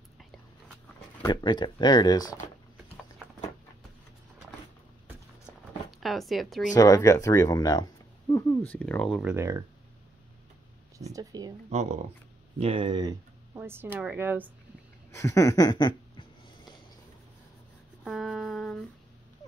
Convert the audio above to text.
I don't. Yep, right there. There it is. Oh, so you have three now? So I've got three of them now. Woohoo! See, they're all over there. Just a few. All of them. Yay. At least you know where it goes.